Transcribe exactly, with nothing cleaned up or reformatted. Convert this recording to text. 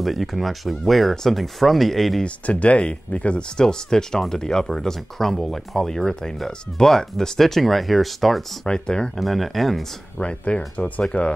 That you can actually wear something from the eighties today because it's still stitched onto the upper. It doesn't crumble like polyurethane does. But the stitching right here starts right there and then it ends right there. So it's like a